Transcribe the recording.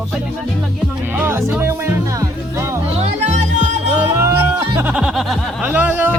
Pwede na din lagyan ng Oh, sino yung mayroon na? Hello, hello, hello! Hello, hello!